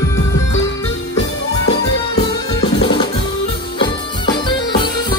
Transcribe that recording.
(no speech)